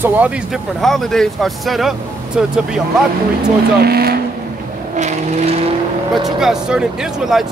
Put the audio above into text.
So all these different holidays are set up to be a mockery towards us. But you got certain Israelites.